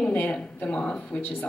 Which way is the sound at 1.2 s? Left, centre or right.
Left.